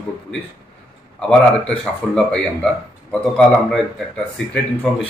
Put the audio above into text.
Police আবার আরেকটা সাফল্য পাই আমরা। গতকাল আমরা একটা সিক্রেট ইনফরমেশন।